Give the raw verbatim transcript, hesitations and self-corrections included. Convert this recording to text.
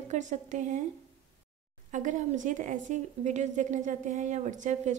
कर सकते हैं। अगर आप मज़ीद ऐसी वीडियोस देखना चाहते हैं या व्हाट्सएप, फेसबुक।